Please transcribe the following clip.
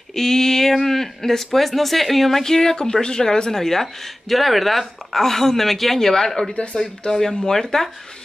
Y después, no sé, mi mamá quiere ir a comprar sus regalos de Navidad. Yo la verdad, a donde me quieran llevar, ahorita estoy todavía muerta.